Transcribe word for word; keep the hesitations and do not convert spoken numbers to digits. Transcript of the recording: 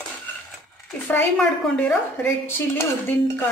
Fry ಮಾಡ್ಕೊಂಡಿರೋ red chilli ಉದ್ದಿನಕಾಳು.